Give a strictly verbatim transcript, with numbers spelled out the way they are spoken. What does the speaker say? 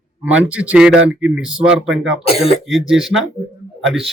మంచి చేయడానికి నిస్వార్థంగా ప్రజలకు ఏది చేసినా అది.